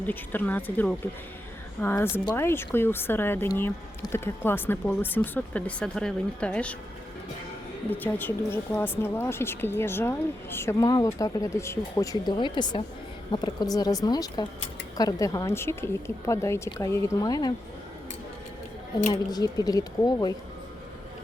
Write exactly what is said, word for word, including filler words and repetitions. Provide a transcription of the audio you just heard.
До чотирнадцяти років. А з баєчкою всередині таке класне поло сімсот п'ятдесят гривень теж. Дитячі дуже класні лашечки. Є жаль, що мало так глядачів хочуть дивитися. Наприклад, зараз знижка, кардиганчик, який падає і тікає від мене. Навіть є підлітковий.